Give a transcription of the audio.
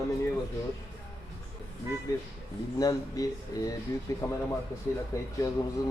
Menüye basıyoruz. Büyük bir bilinen büyük bir kamera markasıyla kayıt cihazımızın.